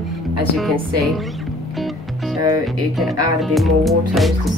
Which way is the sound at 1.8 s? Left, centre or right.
Centre.